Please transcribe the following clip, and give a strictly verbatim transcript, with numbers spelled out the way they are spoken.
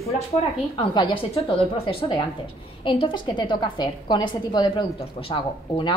Por aquí, aunque hayas hecho todo el proceso de antes. Entonces, ¿qué te toca hacer con este tipo de productos? Pues hago una